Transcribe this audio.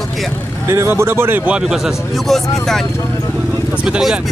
Dereva bodaboda yupo wapi kwa sasa? Yuko hospitali. Hospitali gani?